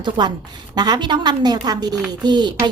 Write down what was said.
ทุกวันนะคะ พี่น้องนำแนวทางดีๆ ที่พ